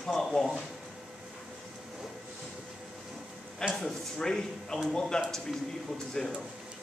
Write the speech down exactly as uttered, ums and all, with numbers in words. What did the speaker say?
Part one, f of three, and we want that to be equal to zero.